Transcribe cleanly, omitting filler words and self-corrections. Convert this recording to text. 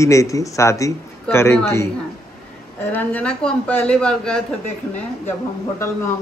नहीं थी, शादी करेंगी। रंजना को हम पहली बार गए थे देखने, जब हम होटल में हम।